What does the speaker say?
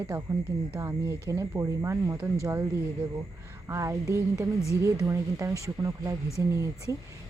তখন কিন্তু আমি এখানে পরিমাণ মতন জল দিয়ে দেবো। আর একদিকে কিন্তু আমি জিরে ধনে কিন্তু আমি শুকনো খোলায় ভেজে নিয়েছি।